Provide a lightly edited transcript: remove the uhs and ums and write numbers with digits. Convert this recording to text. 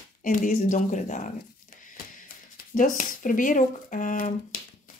in deze donkere dagen. Dus probeer ook